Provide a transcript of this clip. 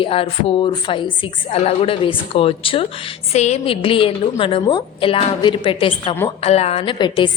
Or 4, 5, 6 అలా కూడా వేసుకోవచ్చు. సేమ్ ఇడ్లీలు మనము ఎలా ఆవిరి పెట్టేస్తామో అలానే పెట్టేసి.